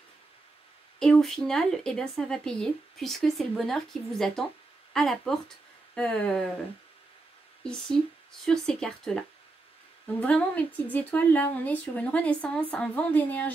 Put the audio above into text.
Et au final, eh bien, ça va payer, puisque c'est le bonheur qui vous attend à la porte, ici, sur ces cartes-là. Donc vraiment, mes petites étoiles, là, on est sur une renaissance, un vent d'énergie.